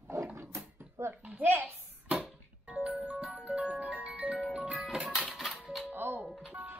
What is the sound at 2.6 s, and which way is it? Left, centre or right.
Music, right.